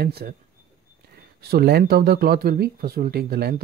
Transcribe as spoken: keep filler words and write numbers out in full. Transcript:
Answer. So length of the cloth will be, first we will take the length.